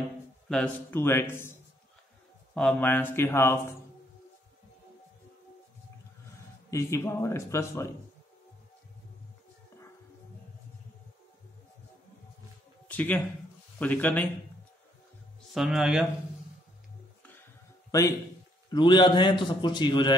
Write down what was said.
Plus 2x और minus के half ई की power x plus Y. ठीक है, कोई दिक्कत नहीं, समझ में आ गया भाई। रूल याद है तो सब कुछ ठीक हो जाएगा।